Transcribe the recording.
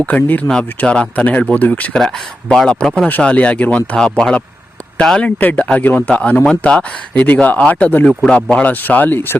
ಕಣ್ಣೀರಿನ ವಿಚಾರ ಅಂತಾನೆ ಹೇಳ್ಬೋದು ವೀಕ್ಷಕರೇ. ಬಹಳ ಪ್ರಬಲಶಾಲಿಯಾಗಿರುವಂತಹ, ಬಹಳ ಟ್ಯಾಲೆಂಟೆಡ್ ಆಗಿರುವಂಥ ಹನುಮಂತ ಇದೀಗ ಆಟದಲ್ಲಿಯೂ ಕೂಡ ಬಹಳ.